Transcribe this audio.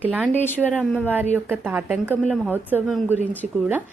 అఖిలాండేశ్వర అమ్మవారి యొక్క తాటంకముల మహోత్సవం గురించి కూడా.